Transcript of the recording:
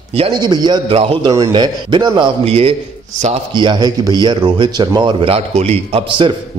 यानी कि भैया राहुल द्रविड़ ने बिना नाम लिए साफ किया है कि भैया रोहित शर्मा और विराट कोहली अब सिर्फ